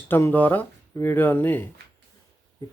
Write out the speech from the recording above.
System ద్వారా వీడియోని.